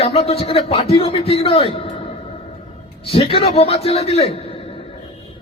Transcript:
আমরা তো সেখানে পার্টিরও মিটিং নয়, সেখানে বোমা চেলে দিলে।